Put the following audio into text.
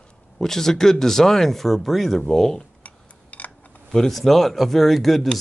Which is a good design for a breather bolt, but it's not a very good design.